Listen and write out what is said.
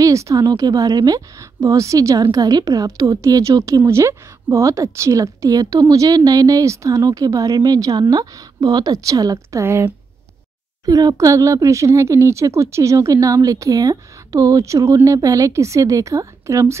स्थानों के बारे में बहुत सी जानकारी प्राप्त होती है जो कि मुझे बहुत अच्छी लगती है। तो मुझे नए नए स्थानों के बारे में जानना बहुत अच्छा लगता है। फिर आपका अगला प्रश्न है कि नीचे कुछ चीज़ों के नाम लिखे हैं, तो चुलगुन ने पहले किसे देखा? क्रम से।